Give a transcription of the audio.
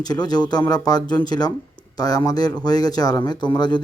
ছিল, যেহেতু আমরা 5 জন ছিলাম তাই আমাদের হয়ে গেছে আরামে। তোমরা যদি